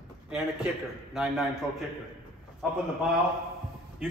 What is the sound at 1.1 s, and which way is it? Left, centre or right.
Speech, centre.